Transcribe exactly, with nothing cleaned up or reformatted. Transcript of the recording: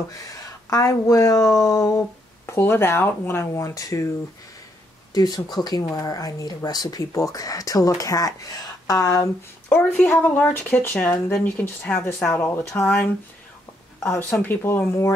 I will pull it out when I want to do some cooking where I need a recipe book to look at. Um, or if you have a large kitchen, then you can just have this out all the time. Uh, some people are more